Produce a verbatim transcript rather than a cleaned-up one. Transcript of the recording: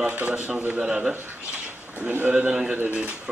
Arkadaşlarımızla beraber bugün öğleden önce de bir